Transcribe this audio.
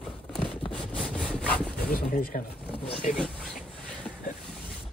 Yeah, this one here is kind of a little heavy.